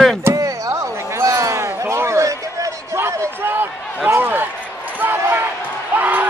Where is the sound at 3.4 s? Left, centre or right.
Right.